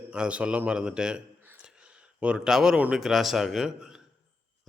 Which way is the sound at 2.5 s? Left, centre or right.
Centre.